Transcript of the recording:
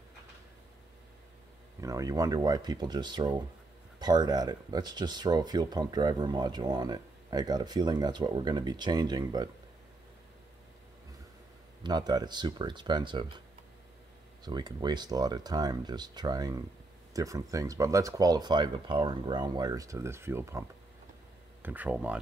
You know, you wonder why people just throw part at it. Let's just throw a fuel pump driver module on it. I got a feeling that's what we're going to be changing, but not that it's super expensive. So we could waste a lot of time just trying different things. But let's qualify the power and ground wires to this fuel pump control module.